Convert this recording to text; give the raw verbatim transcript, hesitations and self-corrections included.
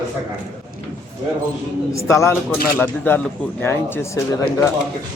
స్థలాలు కొన్న లబ్ధిదారులకు న్యాయం చేసే విధంగా.